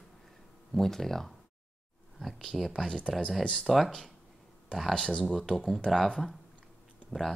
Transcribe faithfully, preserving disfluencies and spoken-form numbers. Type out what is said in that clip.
Muito legal. Aqui a parte de trás do headstock, tarraxas Gotoh com trava, braço.